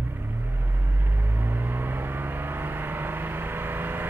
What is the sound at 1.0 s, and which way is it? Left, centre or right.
Vehicle, right.